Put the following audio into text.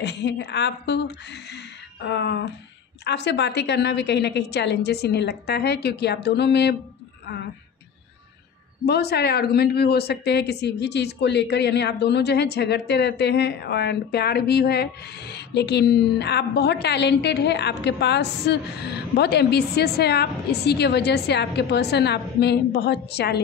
आपको आपसे बातें करना भी कहीं ना कहीं चैलेंजेस इन्हें लगता है, क्योंकि आप दोनों में बहुत सारे आर्गूमेंट भी हो सकते हैं किसी भी चीज़ को लेकर, यानी आप दोनों जो हैं झगड़ते रहते हैं एंड प्यार भी है, लेकिन आप बहुत टैलेंटेड है, आपके पास बहुत एम्बिशियस है आप, इसी के वजह से आपके पर्सन आप में बहुत चैलेंज।